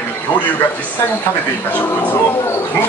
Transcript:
恐竜が実際に食べていた植物を。